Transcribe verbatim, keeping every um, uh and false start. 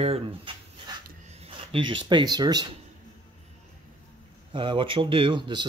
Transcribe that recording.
And lose your spacers. Uh, what you'll do, this